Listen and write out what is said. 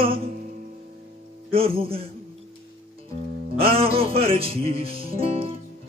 Piorunem, a cisz.